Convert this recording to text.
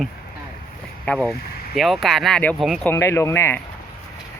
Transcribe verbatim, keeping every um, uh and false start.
ใช่ ครับผม เดี๋ยวโอกาสหน้าเดี๋ยวผมคงได้ลงแน่